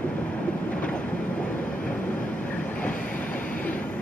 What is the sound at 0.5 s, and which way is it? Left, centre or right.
Train, left.